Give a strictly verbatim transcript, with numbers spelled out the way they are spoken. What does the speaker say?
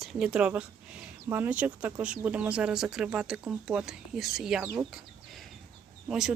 Літрових баночок. Також будемо зараз закривати компот із яблук. Ось.